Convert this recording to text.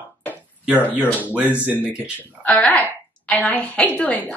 You're a whiz in the kitchen though. All right. And I hate doing that.